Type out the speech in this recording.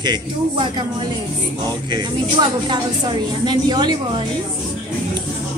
Two guacamole. I mean two avocados, sorry. And then the olive oil.